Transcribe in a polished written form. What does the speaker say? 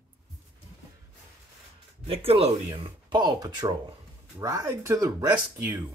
Nickelodeon Paw Patrol, Ride to the Rescue.